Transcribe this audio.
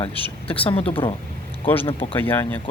Так само добро. Кожне покаяння,